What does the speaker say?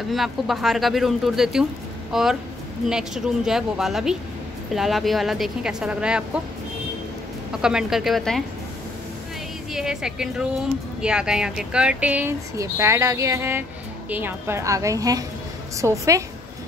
अभी मैं आपको बाहर का भी रूम टूर देती हूँ और नेक्स्ट रूम जो है वो वाला भी। फिलहाल आप ये वाला देखें कैसा लग रहा है आपको और कमेंट करके बताएं। गाइस ये है सेकंड रूम, ये आ गए यहाँ के कर्टेन्स, ये बेड आ गया है, ये यहाँ पर आ गए हैं सोफे।